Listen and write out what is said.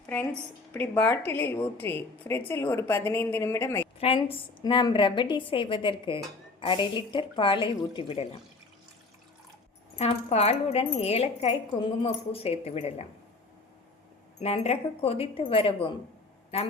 Friends, இப்படி பாட்டிலில் ஊற்றி ஃப்ரிட்ஜில் ஒரு 15 நிமிடம். ஃப்ரெண்ட்ஸ், நாம் ரபடி செய்வதற்கு அரை லிட்டர் பாலை ஊற்றிவிடலாம். நாம் பாலுடன் ஏலக்காய், குங்குமப்பூ சேர்த்து விடலாம். நன்றாக கொதித்து வரவும் நாம்.